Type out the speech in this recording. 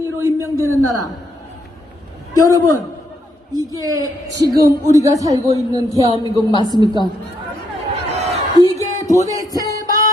로 임명되는 나라. 여러분, 이게 지금 우리가 살고 있는 대한민국 맞습니까? 이게 도대체